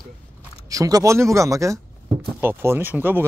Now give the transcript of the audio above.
Шумка полный bo'lganmi aka? Xo'p, полный шумка bo'lgan.